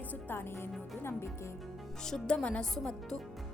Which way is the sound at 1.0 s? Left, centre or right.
Left.